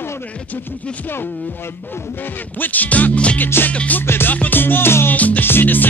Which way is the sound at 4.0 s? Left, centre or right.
Left.